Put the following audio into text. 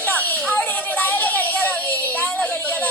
അവിടെ ഡയലോഗ് അടിക്കാതെ, ഡയലോഗ് അടിക്കാതെ.